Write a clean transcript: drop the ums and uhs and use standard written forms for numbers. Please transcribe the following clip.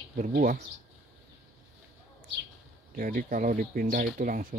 berbuah. Jadi kalau dipindah itu langsung.